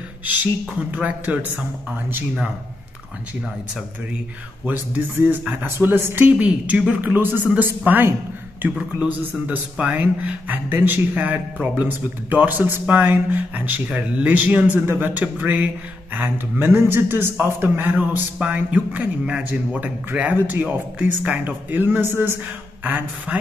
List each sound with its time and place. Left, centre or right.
0.2 s speech: right
4.6 s speech: right
6.2 s a woman's voice: centre